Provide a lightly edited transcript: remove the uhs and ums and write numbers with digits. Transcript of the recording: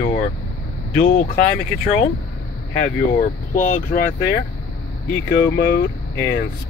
Your dual climate control, have your plugs right there, eco mode and